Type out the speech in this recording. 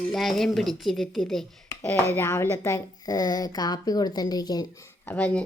എല്ലാവരെയും പിടിച്ചിരുത്തിയത് രാവിലത്തെ കാപ്പി കൊടുത്തോണ്ടിരിക്കാൻ. അപ്പം.